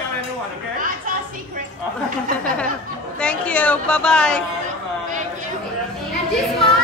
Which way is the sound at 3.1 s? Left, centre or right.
Centre.